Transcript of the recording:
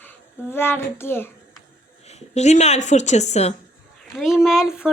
Vergi. Rimel fırçası. Rimel.